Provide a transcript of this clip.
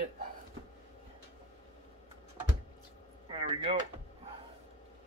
There we go.